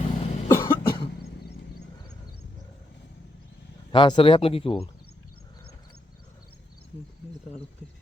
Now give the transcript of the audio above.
हा सर, ह्यातनं की घेऊन. इथं अडकतंय.